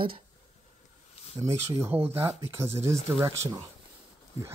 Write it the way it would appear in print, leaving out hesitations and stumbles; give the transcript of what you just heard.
And make sure you hold that because it is directional. You